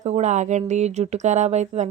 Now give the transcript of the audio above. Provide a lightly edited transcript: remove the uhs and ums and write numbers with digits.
కూడా ఆగండి, జుట్టు ఖరాబ్ అవుతుంది.